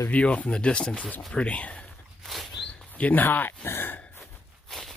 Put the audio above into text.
The view off in the distance is pretty. Getting hot.